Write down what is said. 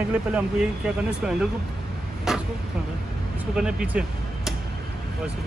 के लिए पहले हमको ये क्या करना है, इसको हैंडल को इसको करना है पीछे और इसको।